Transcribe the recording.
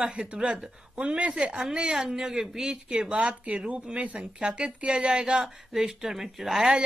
हितव्रत उनमें से अन्य या अन्य के बीच के बाद के रूप में संख्याकित किया जाएगा, रजिस्टर में चढ़ाया।